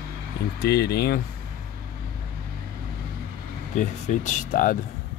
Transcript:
Inteirinho. Perfeito estado.